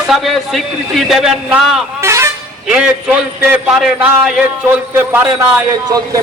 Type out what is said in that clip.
হিসাবে স্বীকৃতি দেবেন না। এ চলতে পারে না, এ চলতে পারে না, এ চলতে।